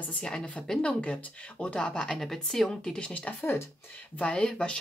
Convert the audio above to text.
Dass es hier eine Verbindung gibt oder aber eine Beziehung, die dich nicht erfüllt, weil wahrscheinlich